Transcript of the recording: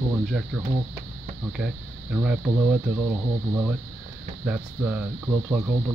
Injector hole, okay? And right below it, there's a little hole below it. That's the glow plug hole. But